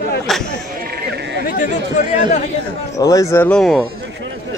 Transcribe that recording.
Wellahî zelom o.